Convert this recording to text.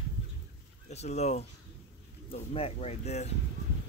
It's a little Mac right there.